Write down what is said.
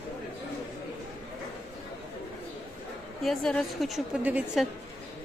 Я зараз хочу подивитися.